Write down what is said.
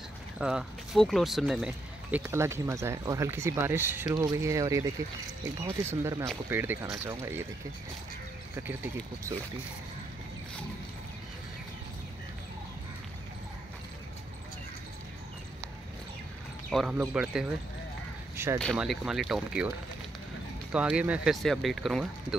Folklore सुनने में एक अलग ही मज़ा है। और हल्की सी बारिश शुरू हो गई है और ये देखिए एक बहुत ही सुंदर मैं आपको पेड़ दिखाना चाहूँगा। ये देखिए प्रकृति की खूबसूरती। और हम लोग बढ़ते हुए शायद जमाली कमाली टॉम की ओर। तो आगे मैं फिर से अपडेट करूँगा।